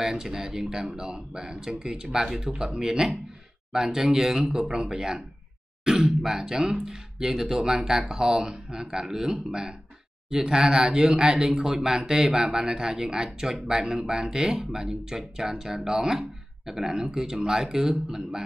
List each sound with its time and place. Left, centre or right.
0.0 s speech: centre